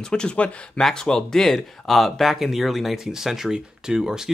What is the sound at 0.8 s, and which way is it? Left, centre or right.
Speech, centre.